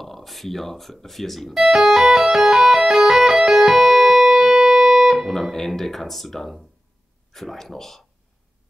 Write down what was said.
4, 4, 7. Und am Ende kannst du dann vielleicht noch